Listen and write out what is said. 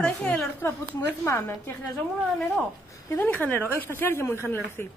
Είχε λερωθεί το παπούτσι μου, δεν θυμάμαι. Και χρειαζόμουν νερό. Και δεν είχα νερό. Όχι, τα χέρια μου είχαν λερωθεί.